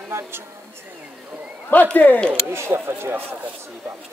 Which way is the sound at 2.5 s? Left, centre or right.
Right.